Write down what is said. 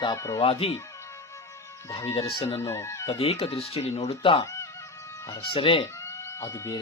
ಪ್ರವಾದಿ ದಾವೀದರಸನನ್ನು ತದೇಕ ದೃಷ್ಟಿಯಲ್ಲಿ ನೋಡುತ್ತಾ, ಅರಸರೇ, ಅದು ಬೇರೆ.